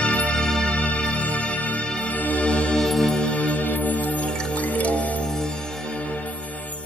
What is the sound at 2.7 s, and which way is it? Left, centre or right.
Music, centre.